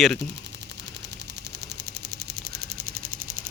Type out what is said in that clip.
இருக்கு.